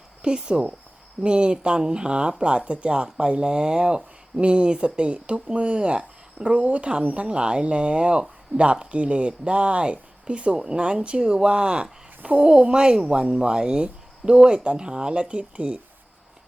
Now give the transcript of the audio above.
ภิกษุมีตัณหาปราศจากไปแล้ว มีสติทุกเมื่อ รู้ธรรมทั้งหลายแล้ว ดับกิเลสได้ ภิกษุนั้นชื่อว่า ผู้ไม่หวั่นไหวด้วยตัณหาและทิฏฐิ